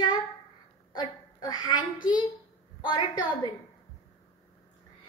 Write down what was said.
A hanky or a turban.